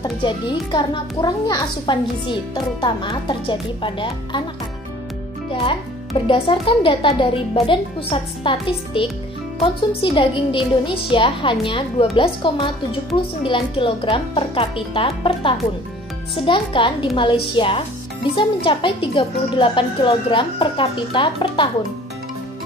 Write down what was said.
Terjadi karena kurangnya asupan gizi, terutama terjadi pada anak-anak. Dan berdasarkan data dari Badan Pusat Statistik, konsumsi daging di Indonesia hanya 12,79 kg per kapita per tahun. Sedangkan di Malaysia bisa mencapai 38 kg per kapita per tahun.